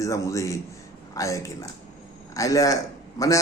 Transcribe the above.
যাবো দেখি আয় কিনা। আইলে মানে।